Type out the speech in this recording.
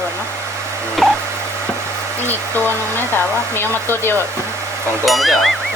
ตัวเนาะ มีอีกตัวนึงแม่สาวว่ามีเอามาตัวเดียวแบบ สองตัวไม่ใช่เหรอ?